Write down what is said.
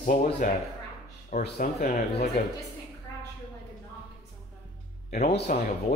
What was that? Or something. It was like a distant crash or like a knock or something. It almost sounded like a voice.